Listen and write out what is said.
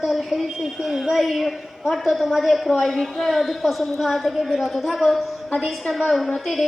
হিলফি feel by, অর্থ তোমাদের ক্রয় বিক্রয় অধিক কসম খাওয়া থেকে বিরত থাকো। হাদিস নাম্বার 29।